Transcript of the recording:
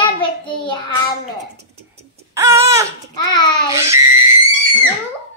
Hi.